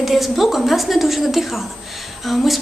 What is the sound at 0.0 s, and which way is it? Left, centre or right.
Speech, centre.